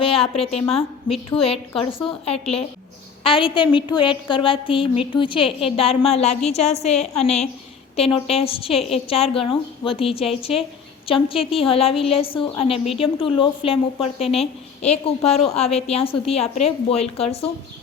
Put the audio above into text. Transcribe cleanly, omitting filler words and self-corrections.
હવે આપણે તેમાં મીઠું એડ કરશું. એટલે આ રીતે મીઠું એડ કરવાથી મીઠું છે એ દાળમાં લાગી જશે અને તેનો ટેસ્ટ છે એ 4 ગણો વધી જાય છે. ચમચીથી હલાવી લેશું અને medium two લો ફ્લેમ ઉપર તેને એક ઉભારો આવે ત્યાં સુધી આપણે બોઇલ કરશું.